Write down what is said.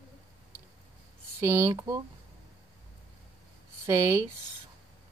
5, 6.